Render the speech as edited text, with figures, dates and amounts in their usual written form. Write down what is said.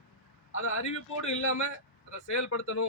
அதை அறிவிப்போடு இல்லாமல் அதை செயல்படுத்தணும்.